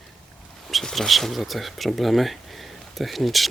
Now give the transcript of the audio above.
Przepraszam za te problemy techniczne.